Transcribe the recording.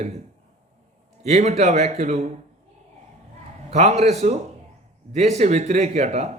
జరిగింది. ఏమిటా వ్యాఖ్యలు? కాంగ్రెసు దేశ వ్యతిరేకి అట.